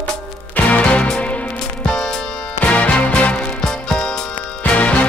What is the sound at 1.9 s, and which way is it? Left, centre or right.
Music, centre.